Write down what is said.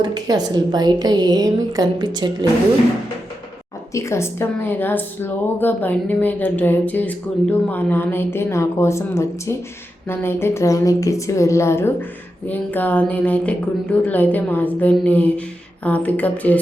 ఊరికి అసలు బయట ఏమీ కనిపించట్లేదు. అతి కష్టం మీద స్లోగా బండి మీద డ్రైవ్ చేసుకుంటూ మా నాన్న అయితే నా కోసం వచ్చి నన్నైతే ట్రైన్ ఎక్కించి వెళ్ళారు. ఇంకా నేనైతే గుంటూరులో అయితే మా హస్బెండ్ని పికప్.